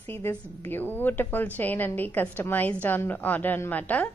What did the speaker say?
See this beautiful chain అండి, customized on order అనమాట.